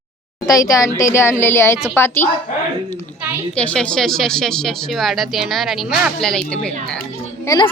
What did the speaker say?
आता इथे आणलेली आहे चपाती. ते अशी अशी अशी अशी अशी अशी वाढत येणार आणि मग आपल्याला इथे भेटणार है ना.